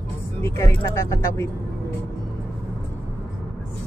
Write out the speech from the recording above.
Hindi ka rin makakatawid.